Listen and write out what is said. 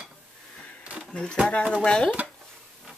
Move that out of the way.